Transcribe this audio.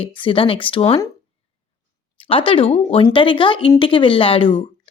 See the next one. అతడు ఒంటరిగా ఇంటికి వెళ్ళాడు.